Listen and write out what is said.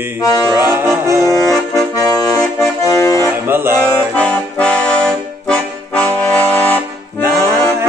Cry. I'm alive.